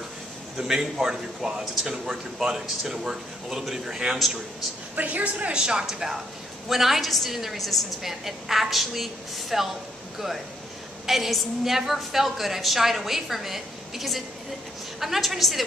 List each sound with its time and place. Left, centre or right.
0.6 s a man's voice: centre
4.9 s a woman's voice: right
5.5 s a man's voice: right; by 15.6 s centre